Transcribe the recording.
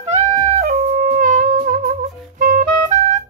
(no speech)